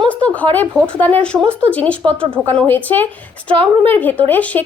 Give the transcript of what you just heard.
সমস্ত ঘরে ভোটদানের সমস্ত জিনিসপত্র ঢোকানো হয়েছে স্ট্রং রুমের ভেতরে।